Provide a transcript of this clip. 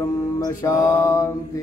शांति।